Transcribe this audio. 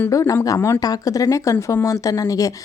ನಮ್ಗೆ amount ಹಾಕಿದ್ರೇ confirm ಅಂತ ನನಗೆ.